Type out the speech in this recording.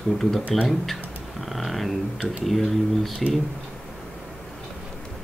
Go to the client, and here you will see.